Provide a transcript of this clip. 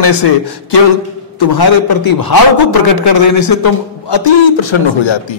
से, केवल तुम्हारे प्रति भाव को प्रकट कर देने से तुम अति प्रसन्न हो जाती।